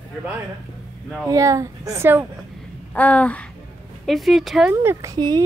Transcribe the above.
You're buying it. No. Yeah, so, if you turn the key.